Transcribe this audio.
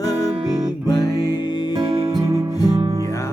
มีไหม อยา